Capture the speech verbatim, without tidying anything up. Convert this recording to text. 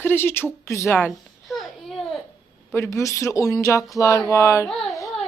Kreşi çok güzel. Böyle bir sürü oyuncaklar var.